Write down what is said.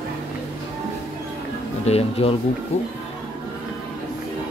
Ada yang jual buku.